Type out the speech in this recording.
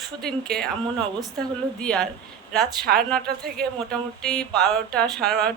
পরশুদিনকে এমন অবস্থা হলো দিয়ার, রাত 9:30 থেকে মোটামুটি 12টা 12:30।